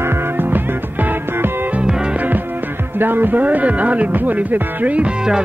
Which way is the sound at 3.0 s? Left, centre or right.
Right.